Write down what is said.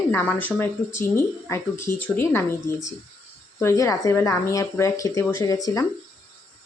নামানোর সময় একটু চিনি আর একটু ঘি ছড়িয়ে নামিয়ে দিয়েছি। তো এই যে রাতের বেলা আমি আর পুরো খেতে বসে গেছিলাম।